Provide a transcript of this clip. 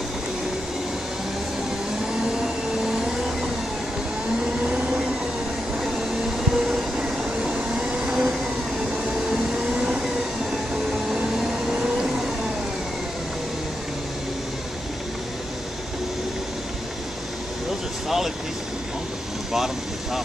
Those are solid pieces of lumber from the bottom to the top.